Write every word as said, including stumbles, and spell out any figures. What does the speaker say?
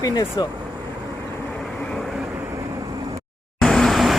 Happiness.